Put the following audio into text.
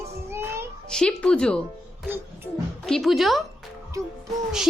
শিব পুজো। কি পুজো?